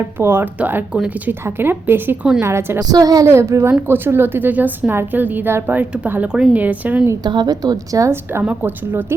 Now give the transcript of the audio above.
পর তো আর কোনো কিছুই থাকে না, বেশিক্ষণ নাড়াচাড়া। So hello everyone, কচুর লতিতে জাস্ট নারকেল দিয়ে দেওয়ার পর একটু ভালো করে নেড়েচেড়ে নিতে হবে। তো জাস্ট আমার কচুর লতি।